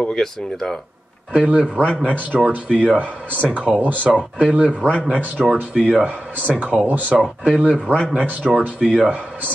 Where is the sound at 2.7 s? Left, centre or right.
Centre.